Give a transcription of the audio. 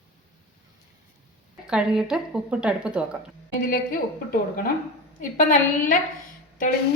കഴുകിയിട്ട് ഉപ്പിട്ട് അടുപ്പത്ത് വെക്കാം. ഇതിലേക്ക് ഉപ്പിട്ട് കൊടുക്കണം. ഇപ്പം നല്ല തെളിഞ്ഞ.